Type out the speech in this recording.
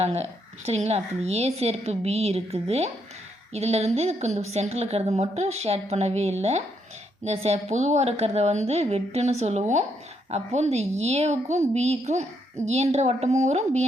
சரிங்களா? அப்போ இந்த ஏ சேர்ப்பு பி இருக்குது. இதிலிருந்து இந்த சென்டரில் இருக்கிறது மட்டும் ஷேர் பண்ணவே இல்லை. இந்த பொதுவாக இருக்கிறத வந்து வெட்டுன்னு சொல்லுவோம். அப்போது இந்த ஏவுக்கும் பிக்கும் ஏன்ற வட்டமும் வரும், பி.